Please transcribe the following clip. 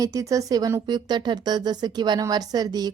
मेथीचं सेवन उपयुक्त ठरतं, जसं की वारंवार सर्दी.